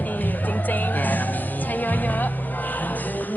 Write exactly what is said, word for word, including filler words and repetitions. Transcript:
ดีจริง แกน่ะมี ๆ ใช้เยอะๆ